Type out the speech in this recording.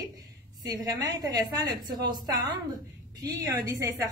C'est vraiment intéressant, le petit rose tendre. Puis, il y a des insertions.